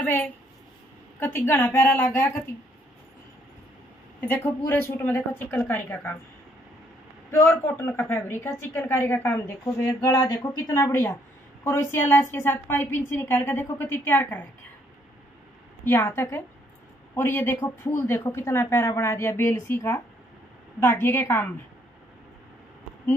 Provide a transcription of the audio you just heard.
बे कति घना प्यारा लगा कति। देखो पूरे सूट में देखो चिकनकारी का काम, प्योर कॉटन का फैब्रिक है, चिकनकारी का काम देखो। फिर गला देखो कितना बढ़िया, क्रोशिया लेस के साथ पाइपिंग से निकाल कर देखो कितनी तैयार कर रखा है यहाँ तक। और ये देखो फूल देखो कितना प्यारा बना दिया बेलसी का धागे के काम में।